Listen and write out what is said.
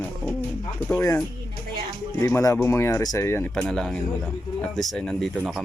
Oo, totoo yan. Hindi malabong mangyari sa'yo yan, ipanalangin mo lang. At least ay nandito na kami.